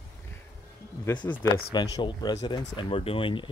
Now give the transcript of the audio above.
This is the Svensholt residence, and we're doing